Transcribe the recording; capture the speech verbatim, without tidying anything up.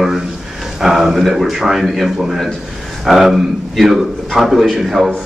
Learned um, and that we're trying to implement. Um, you know, population health.